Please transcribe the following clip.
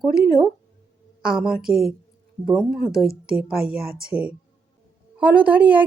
করিল, আমাকে ব্রহ্মদৈত্যে পাইয়াছে। হলধারী।